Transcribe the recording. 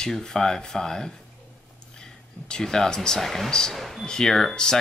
255, 2,000 seconds. Here,